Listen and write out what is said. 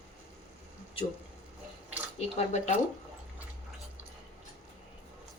જો, એકવાર બતાવું.